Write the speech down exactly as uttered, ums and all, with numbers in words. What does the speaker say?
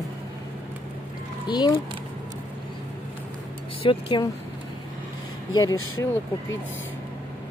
И все-таки я решила купить.